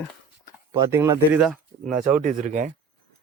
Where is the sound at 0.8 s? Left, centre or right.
Centre.